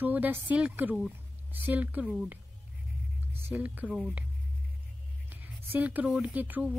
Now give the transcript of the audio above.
Through the Silk Route, Silk Road, Silk Road, Silk Road के through.